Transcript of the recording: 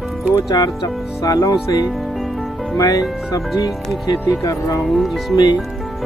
2-4 सालों से मैं सब्जी की खेती कर रहा हूँ, जिसमें।